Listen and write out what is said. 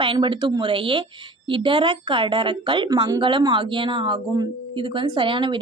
பயன்படுத்தும் முறையே இடரக்கடரக்கல், மங்கலம் ஆகியன ஆகும். இதுக்கு வந்து சரியான விடை.